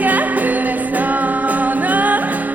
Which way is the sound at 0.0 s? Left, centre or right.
Right.